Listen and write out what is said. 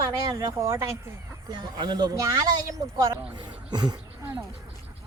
പറയാനുണ്ട് കോട്ടയത്ത്. ഞാനതിന് ആണോ?